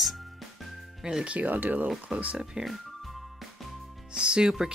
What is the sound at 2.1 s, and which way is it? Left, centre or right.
Speech, right.